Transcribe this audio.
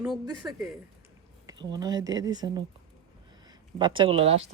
নখ দিছে কে? মনে হয় দিয়ে দিছে নখ। বাচ্চাগুলো আসতে।